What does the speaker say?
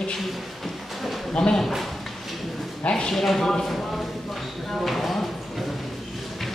Момент. Перший раз голосував.